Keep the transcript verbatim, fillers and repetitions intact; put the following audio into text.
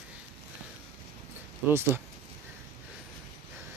Просто.